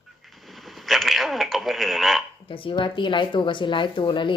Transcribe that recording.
จักแล้วก็บ่ฮู้เนาะ ก็สิว่าตีหลายตัวก็สิหลายตัวละเ